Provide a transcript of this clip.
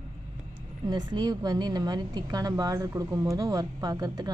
இந்த ஸ்லீவுக்கு வந்து இந்த மாதிரி திக்கான பார்டர் கொடுக்கும்போதும் ஒர்க் பார்க்குறதுக்கு.